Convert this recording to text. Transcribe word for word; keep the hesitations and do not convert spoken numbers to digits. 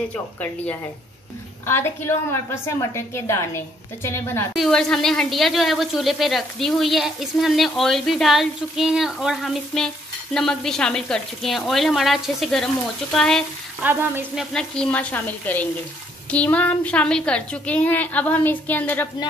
Chop कर लिया है। आधा किलो हमारे पास है मटर के दाने। तो चलें बनाते। व्यूअर्स, हमने हंडिया जो है वो चूल्हे पे रख दी हुई है। इसमें हमने ऑयल भी डाल चुके हैं और हम इसमें नमक भी शामिल कर चुके हैं। ऑयल हमारा अच्छे से गर्म हो चुका है। अब हम इसमें अपना कीमा शामिल करेंगे। कीमा हम शामिल कर चुके हैं। अब हम इसके अंदर अपना।